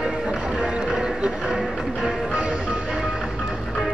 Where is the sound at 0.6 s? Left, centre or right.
Centre.